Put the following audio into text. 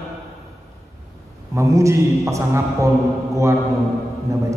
Mamuji pasangaphon goarmu na badia.